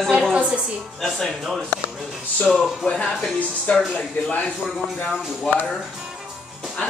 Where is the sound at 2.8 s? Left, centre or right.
Centre.